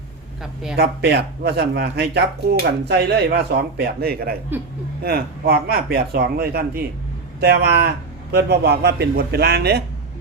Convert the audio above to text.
กับแปด กับ8ว่าซั่นว่าให้จับคู่กันใส่เลยว่า28เลยก็ได้ เออออกมา82เลยทันทีแต่ว่าเพิ่นบ่บอกว่าเป็นบทเป็นลางเด้